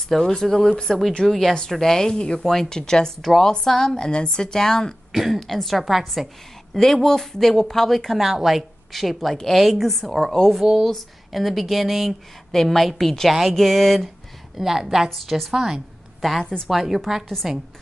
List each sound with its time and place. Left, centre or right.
0.2 s speech: centre
3.2 s a woman's voice: centre
5.1 s a woman's voice: centre
6.7 s speech: centre
8.2 s a woman's voice: centre
10.5 s a woman's voice: centre
14.6 s a woman's voice: centre
15.0 s a woman's voice: centre
15.5 s a woman's voice: centre